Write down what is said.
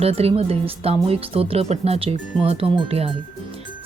नवरात्रीमध्ये सामूहिक स्तोत्र पठणाचे महत्त्व मोठे आहे.